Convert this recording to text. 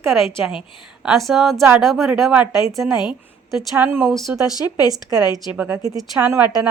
करायची आहे. असं जाडं भरडं वाटायचं नाही, तर छान मऊसूत अशी पेस्ट करायची. बघा किती छान वाटण.